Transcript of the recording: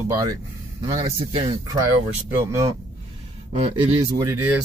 About it. I'm not gonna sit there and cry over spilt milk. It is what it is.